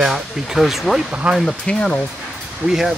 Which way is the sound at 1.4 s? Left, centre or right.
Centre.